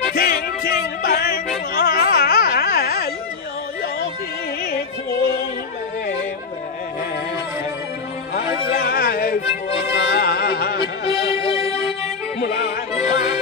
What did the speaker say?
听听白悠悠的空微微来风，木兰。